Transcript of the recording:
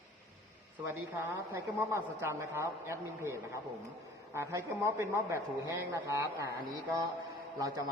สวัสดีครับไทเกอร์ม็อบมหัศจรรย์นะครับแอดมินเพจนะครับผมไทเกอร์ม็อบเป็นม็อบแบบถูแห้งนะครับอันนี้ก็เราจะมา